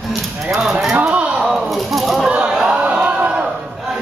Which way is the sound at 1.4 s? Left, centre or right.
Centre.